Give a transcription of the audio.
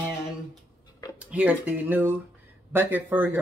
And here's the new bucket for your